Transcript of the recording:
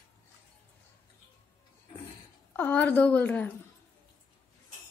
और दो बोल रहा है।